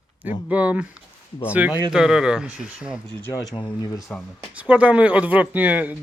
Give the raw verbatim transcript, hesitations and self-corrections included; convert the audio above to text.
I bam. Cyk, Bam, na jeden tarara. Pin się trzyma, będzie działać, mamy uniwersalny. Składamy odwrotnie.